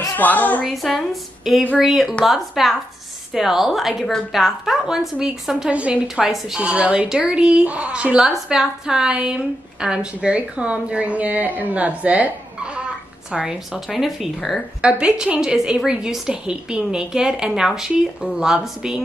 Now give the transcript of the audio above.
Swaddle reasons. Avrie loves baths still. I give her a bath about once a week, sometimes maybe twice if she's really dirty. She loves bath time. She's very calm during it and loves it. Sorry, I'm still trying to feed her. A big change is Avrie used to hate being naked, and now she loves being